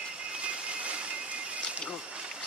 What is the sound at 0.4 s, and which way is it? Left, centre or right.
Vehicle, right.